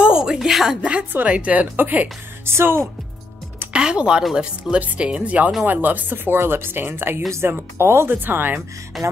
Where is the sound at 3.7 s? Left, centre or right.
Centre.